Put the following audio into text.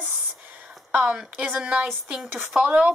Is a nice thing to follow.